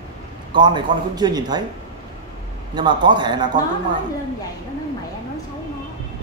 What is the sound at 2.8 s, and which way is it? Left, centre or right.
Speech, centre.